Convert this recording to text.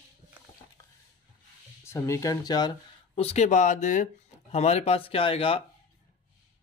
समीकरण 4। उसके बाद हमारे पास क्या आएगा?